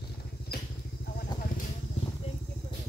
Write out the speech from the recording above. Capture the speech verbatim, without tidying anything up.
I wanna hug you. Thank you for.